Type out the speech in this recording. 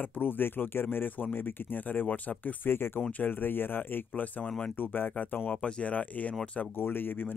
Proof देख लो कि यार मेरे फोन में भी कितने सारे व्हाट्सएप के फेक अकाउंट चल रहे हैं। ये रहा एक +712, बैक आता हूँ वापस, ये रहा AN WhatsApp gold, ये भी मैंने।